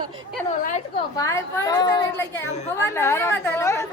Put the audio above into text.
એનો લાઈટકો ભાઈ પડે છે ને એટલે કે આમ હવારના આવ્યા હતા એટલે.